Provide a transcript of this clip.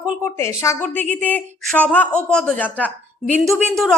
সফল করতে সাগরদিঘিতে সভা ও পদযাত্রা। বিন্দু বিন্দু।